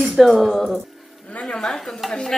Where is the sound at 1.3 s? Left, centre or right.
Left.